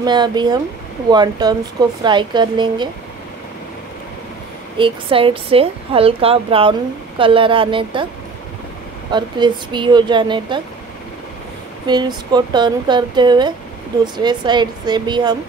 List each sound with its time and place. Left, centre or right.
0.0 s speech: centre
4.7 s a woman's voice: centre
9.1 s speech: centre
11.9 s speech: centre